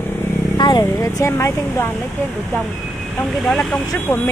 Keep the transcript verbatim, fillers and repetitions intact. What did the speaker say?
Hay là xem Mai Thanh Đoàn lấy tên của chồng, trong khi đó là công sức của mình.